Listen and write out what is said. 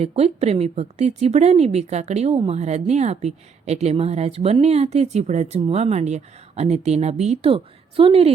કોઈક પ્રેમી ભક્તે ચીભડાની બે કાકડીઓ મહારાજને આપી, એટલે મહારાજ બંને હાથે ચીભડા જમવા માંડ્યા અને તેના બી તો સોનેરી.